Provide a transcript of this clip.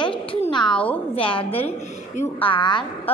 To know whether you are.